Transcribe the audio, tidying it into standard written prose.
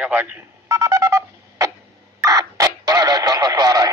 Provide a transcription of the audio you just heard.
Ya Pak Haji. Ada contoh suara.